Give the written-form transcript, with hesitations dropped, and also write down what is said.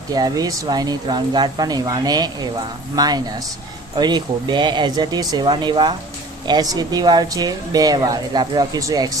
27 વાયની ત્રણ ઘાત પણ એવા ને એવા, માઇનસ. હવે દેખો, બે as it is એવા ને એવા. એક્સ કેટલી વાર છે? બે વાર. એટલે આપણે લખીશું એક્સ.